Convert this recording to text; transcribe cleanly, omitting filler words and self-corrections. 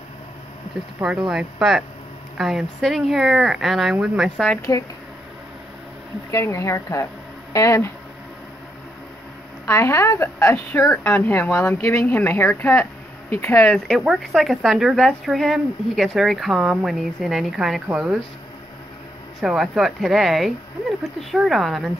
It's just a part of life. But I am sitting here and I'm with my sidekick. He's getting a haircut. And I have a shirt on him while I'm giving him a haircut because it works like a thunder vest for him. He gets very calm when he's in any kind of clothes. So I thought today, I'm going to put the shirt on him and